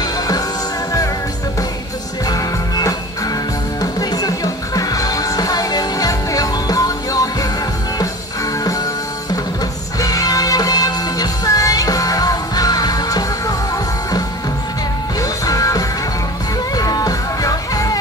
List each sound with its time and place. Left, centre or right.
2.2 s music: left
9.9 s music: left
15.1 s music: left